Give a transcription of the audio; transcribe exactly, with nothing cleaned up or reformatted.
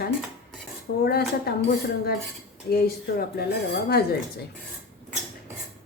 छान थोडासा तांबूस रंगात येईस्तोवर आपल्याला रवा भाजायचा आहे.